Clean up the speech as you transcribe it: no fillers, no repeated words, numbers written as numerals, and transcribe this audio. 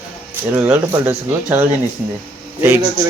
20,000 రూపాయల డ్రెస్సుకు చదలు తినేసింది.